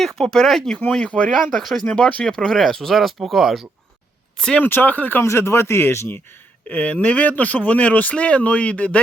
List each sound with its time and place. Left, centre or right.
0.2 s speech: centre
0.9 s speech: centre
1.3 s speech: centre
1.8 s speech: centre
4.4 s speech: centre
4.6 s speech: left
5.2 s speech: left
6.7 s speech: left